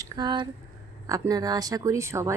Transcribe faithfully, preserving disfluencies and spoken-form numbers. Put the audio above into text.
নমস্কার, আপনারা আশা করি সবাই।